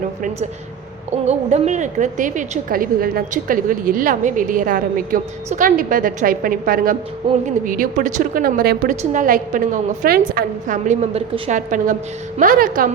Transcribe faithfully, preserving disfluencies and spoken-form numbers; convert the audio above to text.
Friends. உங்கள் உடம்பில் இருக்கிற தேவையற்ற கழிவுகள், நச்சுக்கழிவுகள் எல்லாமே வெளியேற ஆரம்பிக்கும். ஸோ கண்டிப்பாக இதை ட்ரை பண்ணி பாருங்கள். உங்களுக்கு இந்த வீடியோ பிடிச்சிருக்கும் நம்புறேன். பிடிச்சிருந்தா லைக் பண்ணுங்கள். உங்கள் friends and family மெம்பருக்கு share பண்ணுங்கள். மறக்காமல்.